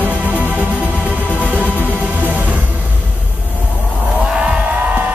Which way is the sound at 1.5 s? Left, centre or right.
Right.